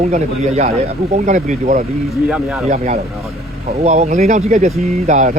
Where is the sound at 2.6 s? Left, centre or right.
Right.